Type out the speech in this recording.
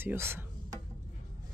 Юса.